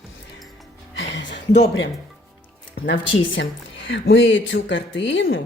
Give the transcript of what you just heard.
Добре, навчися. Ми цю картину.